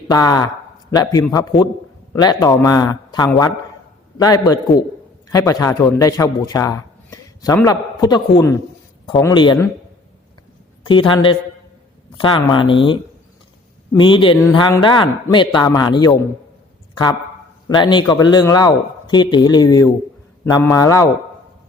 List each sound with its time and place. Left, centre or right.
0.1 s a man's voice: centre
10.8 s speech: left
17.7 s a man's voice: centre